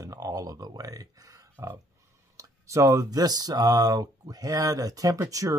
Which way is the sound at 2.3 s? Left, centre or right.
Right.